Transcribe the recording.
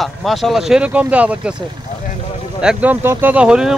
মাশাআল্লাহ সেরকম দেওয়া যাচ্ছে, একদম তরতাজা হরিণের।